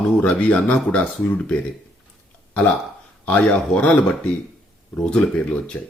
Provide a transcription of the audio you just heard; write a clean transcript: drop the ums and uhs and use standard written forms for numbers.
రవి అన్నా కూడా సూర్యుడి పేరే. అలా ఆయా హోరాలు బట్టి రోజుల పేర్లు వచ్చాయి.